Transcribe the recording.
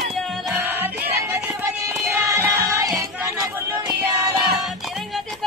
తిరంగ తిరుపతి వియ్యాల, ఎంకన్న గుళ్ళు వియ్యాల. తిరంగ.